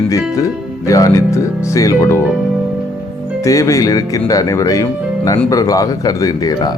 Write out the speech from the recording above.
சிந்தித்து தியானித்து செயல்படுவோம். தேவையில் இருக்கின்ற அனைவரையும் நண்பர்களாக கருதுகின்றேனா?